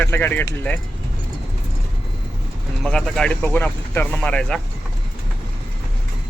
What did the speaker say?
साईडला गाडी घेतलेली आहे. मग आता गाडी बघून आपण टर्न मारायचा.